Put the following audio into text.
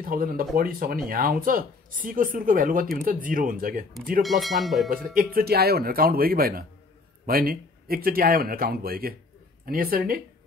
थाउजन्डभन्दा बढी छ भने यहाँ आउँछ। सीको सुरुको भ्यालु कति हुन्छ? जिरो हुन्छ कि। 0 प्लस 1 भएपछि त एकचोटि आयो भनेर काउन्ट भयो कि भएन? भयो नि, एकचोटि आयो भनेर काउन्ट भयो कि। अनि यसरी नै।